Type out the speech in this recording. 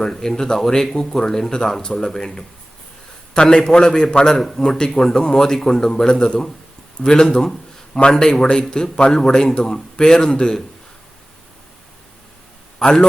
என்றுதான், ஒரே கூக்குரல் என்றுதான் சொல்ல வேண்டும். தன்னை போலவே பலர் முட்டிக்கொண்டும் மோதிக்கொண்டும் விழுந்தும் மண்டை உடைத்து பல் உடைந்தும் பேருந்து அல்லோ.